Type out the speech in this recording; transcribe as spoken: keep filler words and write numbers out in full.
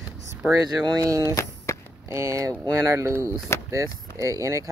Spread your wings and win or lose. That's at any